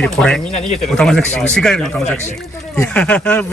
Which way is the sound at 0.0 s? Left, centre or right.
Centre.